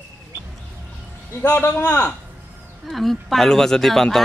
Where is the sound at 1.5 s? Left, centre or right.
Left.